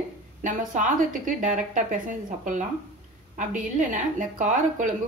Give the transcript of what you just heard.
நம்ம சாதத்துக்கு டைரெக்டாக பிசைஞ்சு சாப்பிட்லாம். அப்படி இல்லைன்னா இந்த காரக்குழம்பு.